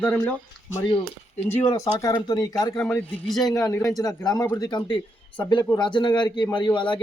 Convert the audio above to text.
ఆధ్వర్యంలో మరియు ఎన్జిఓల సహకారంతో ఈ కార్యక్రమాన్ని దిగ్విజయంగా నిర్వహించిన గ్రామాభివృద్ధి కమిటీ సభ్యులకు రాజన్న గారికి మరియు అలాగే.